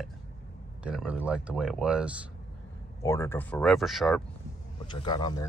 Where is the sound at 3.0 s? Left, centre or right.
Centre.